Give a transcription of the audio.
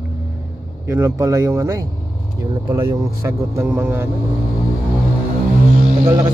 Yun lang pala yung ano eh. Yun lang pala yung sagot ng mga ano. Tagal na kasi.